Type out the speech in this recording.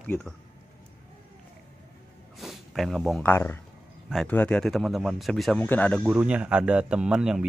Gitu, pengen ngebongkar. Nah itu hati-hati teman-teman, sebisa mungkin ada gurunya, ada teman yang